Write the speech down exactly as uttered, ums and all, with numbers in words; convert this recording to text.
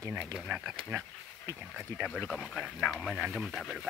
けないよな、柿な。ピーちゃん柿食べるかもわからんな。お前何でも食べるか。